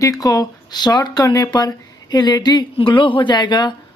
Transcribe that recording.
को शॉर्ट करने पर एलईडी ग्लो हो जाएगा।